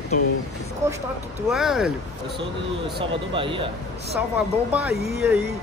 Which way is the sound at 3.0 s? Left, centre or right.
Centre.